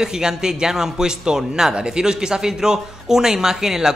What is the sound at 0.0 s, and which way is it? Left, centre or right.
Speech, centre.